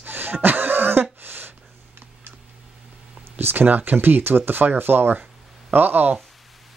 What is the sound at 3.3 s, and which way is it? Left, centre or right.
Speech, right.